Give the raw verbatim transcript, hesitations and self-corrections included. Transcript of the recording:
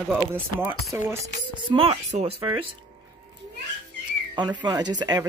I'll go over the Smart Source, Smart Source first. On the front, just an